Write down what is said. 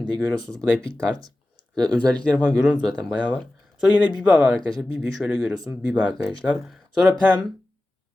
Diye görüyorsunuz. Bu da epic kart. Özelliklerini falan görüyorsunuz zaten, bayağı var. Sonra yine Bibi var arkadaşlar. Bibi şöyle görüyorsunuz. Bibi arkadaşlar. Sonra Pam.